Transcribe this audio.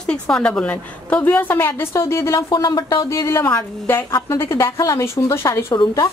6199। তো ভিউয়ার্স, আমি অ্যাড্রেসটাও দিয়ে দিলাম, ফোন নাম্বারটাও দিয়ে দিলাম, আর আপনাদেরকে দেখালাম এই সুন্দর শাড়ি শোরুমটা।